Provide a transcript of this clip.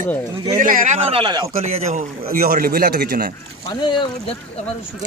তুমি গেলে সকলে ইয়ে করিলে, বুঝলা তো কিছু না। মানে।